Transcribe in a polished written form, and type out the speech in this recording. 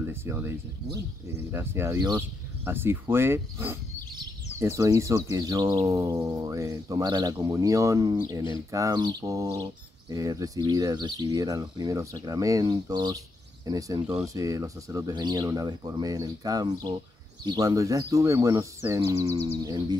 Deseo de ella. Bueno, gracias a Dios así fue. Eso hizo que yo tomara la comunión en el campo, recibieran los primeros sacramentos. En ese entonces los sacerdotes venían una vez por mes en el campo. Y cuando ya estuve en